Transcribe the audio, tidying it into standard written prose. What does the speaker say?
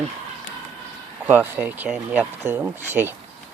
Kuaförken yaptığım şey.